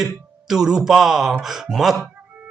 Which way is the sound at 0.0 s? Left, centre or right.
Centre.